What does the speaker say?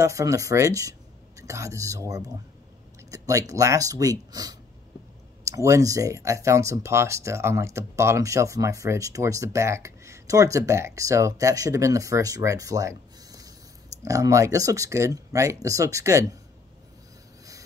From the fridge. God, this is horrible. Like last week, Wednesday, I found some pasta on like the bottom shelf of my fridge towards the back. So that should have been the first red flag. I'm like, this looks good, right? This looks good.